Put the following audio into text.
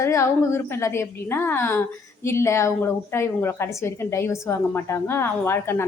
அவங்க விருப்பம் இல்லாத எப்படின்னா, இல்லை அவங்கள விட்டா இவங்கள கடைசி வரைக்கும் டைவர்ஸ் வாங்க மாட்டாங்க, அவன் வாழ்க்கை.